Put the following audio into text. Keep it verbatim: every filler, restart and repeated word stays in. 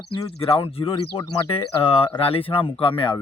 News ground zero report માટે અ, રાલીસણા મુકામે આવ્યો.